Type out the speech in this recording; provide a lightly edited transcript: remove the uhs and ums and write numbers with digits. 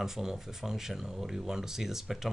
Transform of a function, or you want to see the spectrum.